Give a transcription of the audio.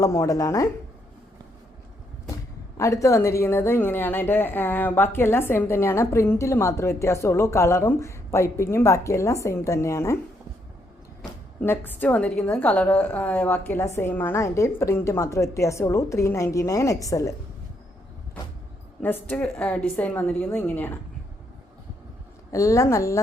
മോഡലാണ്. അടുത്ത് വന്നിരിക്കുന്നത് ഇങ്ങനെയാണ്. അതിന്റെ ബാക്കിയെല്ലാം സെയിം തന്നെയാണ്. പ്രിൻറ്റിൽ മാത്രമേ വ്യത്യാസമുള്ളൂ. കളറും പൈപ്പിങ്ങും ബാക്കിയെല്ലാം സെയിം തന്നെയാണ്. നെക്സ്റ്റ് വന്നിരിക്കുന്നത് കളറ് ബാക്കിയെല്ലാം സെയിം ആണ്. അതിന്റെ പ്രിൻറ്റ് മാത്രമേ വ്യത്യാസമുള്ളൂ. 399 XL. Next design വന്നിരിക്കുന്നത് ഇങ്ങനെയാണ്. എല്ലാം നല്ല.